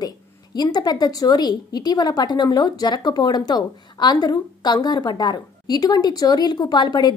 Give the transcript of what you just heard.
ఇంత పెద్ద చోరీ ఇటీవల పట్టణంలో జరగకపోవడంతో అందరూ కంగారు పడ్డారు. ఇటువంటి చోరీలకు పాల్పడే